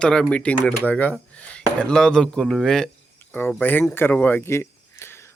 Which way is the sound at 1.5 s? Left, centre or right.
Centre.